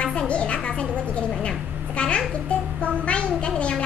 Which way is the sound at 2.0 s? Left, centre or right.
Left.